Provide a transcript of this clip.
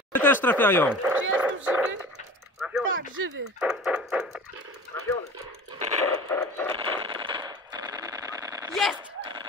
Też trafiają. Czy ja jestem żywy? Tak, żywy. Jest!